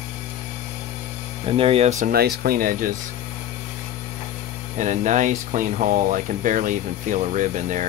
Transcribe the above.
And there you have some nice clean edges and a nice clean hole. I can barely even feel a rib in there.